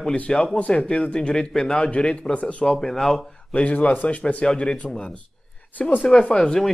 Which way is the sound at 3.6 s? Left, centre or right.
Left.